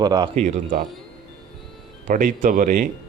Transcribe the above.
இருந்தார். படைத்தவரே.